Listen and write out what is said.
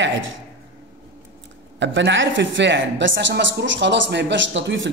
ابقى أنا عارف الفاعل بس عشان ما اذكروش خلاص ما يبقاش تطويل في.